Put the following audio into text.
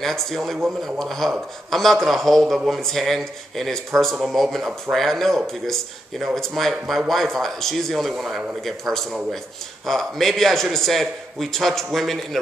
That's the only woman I want to hug. I'm not going to hold a woman's hand in his personal moment of prayer. No, because, you know, it's my wife. She's the only one I want to get personal with. Maybe I should have said we touch women in the